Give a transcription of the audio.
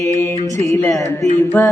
சில.